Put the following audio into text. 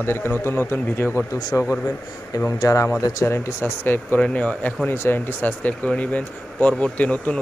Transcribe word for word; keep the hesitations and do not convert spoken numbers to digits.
আমাদেরকে নতুন নতুন ভিডিও করতে উৎসাহ করবেন এবং যারা আমাদের চ্যানেলটি সাবস্ক্রাইব করে নিয়ে এখনই চ্যানেলটি সাবস্ক্রাইব করে নেবেন। পরবর্তী নতুন।